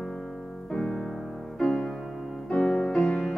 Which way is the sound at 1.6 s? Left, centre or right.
Centre.